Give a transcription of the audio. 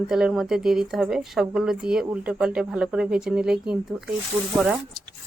তেলের মধ্যে দিয়ে দিতে হবে। সবগুলো দিয়ে উল্টে পাল্টে ভালো করে ভেজে নিলেই কিন্তু এই পুর ভরা।